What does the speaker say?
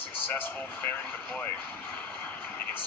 Successful fairing deploy. You can